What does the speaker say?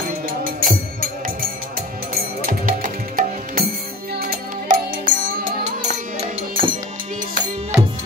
Krishna.